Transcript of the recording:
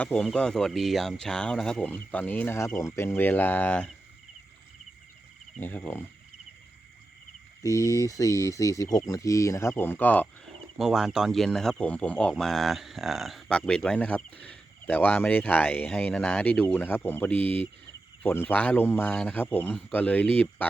ครับผมก็สวัสดียามเช้านะครับผมตอนนี้นะครับผมเป็นเวลา นี่ครับผม ตี 4:46 นาทีนะครับผมก็เมื่อวานตอนเย็นนะครับผมออกมา ปักเบ็ดไว้นะครับ แต่ว่าไม่ได้ถ่ายให้นาๆได้ดูนะครับผมพอดี ฝนฟ้าลมมานะครับผมก็เลยรีบปัก